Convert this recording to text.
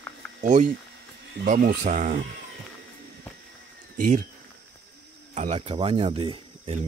Hoy vamos a ir a la cabaña de el